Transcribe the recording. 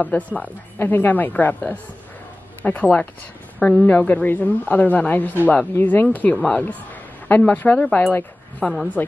Love this mug. I think I might grab this. I collect for no good reason other than I just love using cute mugs. I'd much rather buy like fun ones like